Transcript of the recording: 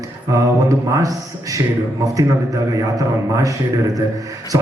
ಒಂದು mass shade, ಮಫ್ತಿನಲ್ಲಿದ್ದಾಗ ಯಾವ ಥರ ಒಂದು ಮಾಸ್ ಶೇಡ್ ಇರುತ್ತೆ. ಸೊ.